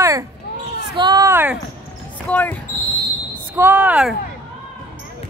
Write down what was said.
Score! Score! Score!